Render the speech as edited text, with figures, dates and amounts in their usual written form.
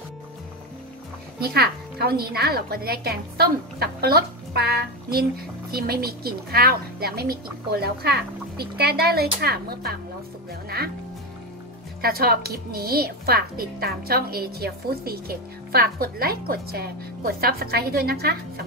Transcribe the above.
นี่ค่ะ เท่านี้นะเราก็จะได้แกงส้มสับปะรดปลานิลที่ไม่มีกลิ่นข้าวและไม่มีกลิ่นโคลนแล้วค่ะ ปิดแก๊สได้เลยค่ะ เมื่อปลาของเราสุกแล้วนะ ถ้าชอบคลิปนี้ฝากติดตามช่อง Asia Food Secret ฝากกดไลค์กดแชร์ กด Subscribe ให้ด้วยนะคะ